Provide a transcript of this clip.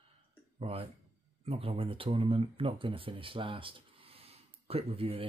Right, not going to win the tournament, not going to finish last. Quick review of